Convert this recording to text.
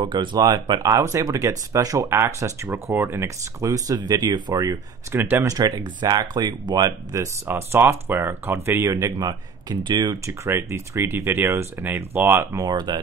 It goes live, but I was able to get special access to record an exclusive video for you. It's going to demonstrate exactly what this software called Videonygma can do to create these 3D videos and a lot more that